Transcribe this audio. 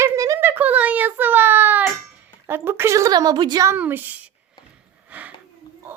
Defne'nin de kolonyası var. Bak bu kırılır ama bu cammış.